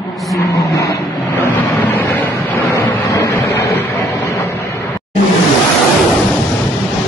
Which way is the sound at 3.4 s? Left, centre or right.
Left.